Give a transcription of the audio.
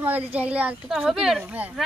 মাগা দিচ্ছে, হেগলে আর তো হবে। হ্যাঁ।